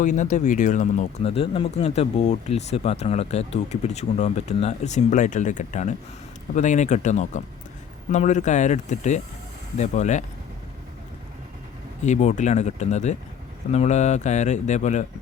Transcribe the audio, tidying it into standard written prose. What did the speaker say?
ഇന്നത്തെ വീഡിയോയിൽ നമ്മൾ നോക്കുന്നത് നമുക്കിങ്ങനത്തെ ബോട്ടിൽസ് പാത്രങ്ങളൊക്കെ തൂക്കി പിടിച്ച് കൊണ്ടുപോകാൻ പറ്റുന്ന ഒരു സിമ്പിളായിട്ടുള്ളൊരു കെട്ടാണ്. അപ്പോൾ അതെങ്ങനെ കെട്ടുക നോക്കാം. നമ്മളൊരു കയറെടുത്തിട്ട് ഇതേപോലെ ഈ ബോട്ടിലാണ് കെട്ടുന്നത്. അപ്പോൾ നമ്മൾ കയറ് ഇതേപോലെ